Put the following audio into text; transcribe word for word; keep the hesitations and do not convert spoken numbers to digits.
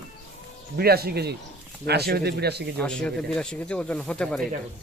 বিরাশি কেজি, আশি হতে বিরাশি কেজি। আশি হতে বিরাশি কেজি ওজন হতে পারে এটা।